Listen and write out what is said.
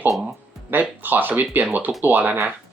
ผมได้ถอดสวิตช์เปลี่ยนหมดทุกตัวแล้วนะ